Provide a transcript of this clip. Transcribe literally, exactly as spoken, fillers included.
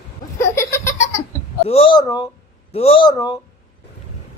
দৌড়ো দৌড়ো।